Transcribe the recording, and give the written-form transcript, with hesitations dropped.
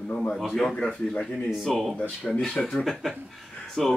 Noma geography, lakini ndashikanisha tu. So.